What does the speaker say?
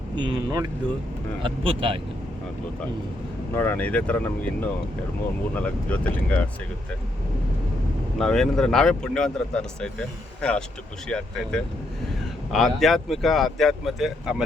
ನೋಡಿದ್ದು ಅದ್ಭುತ ಇದು. ಅದ್ಭುತ. ನೋಡೋಣ, ಇದೇ ಥರ ನಮ್ಗೆ ಇನ್ನೂ ಎರಡು ಮೂರು ಮೂರು ನಾಲ್ಕು ಜ್ಯೋತಿರ್ಲಿಂಗ ಸಿಗುತ್ತೆ. ನಾವೇನಂದ್ರೆ ನಾವೇ ಪುಣ್ಯವಂತರಂತ ಅನಿಸ್ತೈತೆ, ಅಷ್ಟು ಖುಷಿ ಆಗ್ತೈತೆ. ಆಧ್ಯಾತ್ಮಿಕ ಆಧ್ಯಾತ್ಮತೆ ಆಮೇಲೆ.